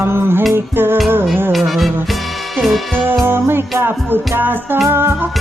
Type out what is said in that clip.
ำให้เกิดเจอเธอไม่กล้าพูดจาสา